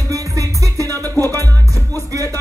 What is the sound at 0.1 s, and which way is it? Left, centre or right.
Music, right.